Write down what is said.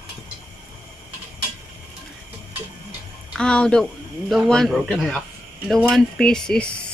Oh, the one broke in half. The one piece is.